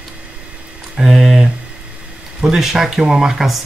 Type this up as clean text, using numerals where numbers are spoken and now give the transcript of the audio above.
Vou deixar aqui uma marcação.